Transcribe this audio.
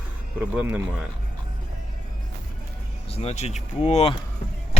Проблем немає. Значить, по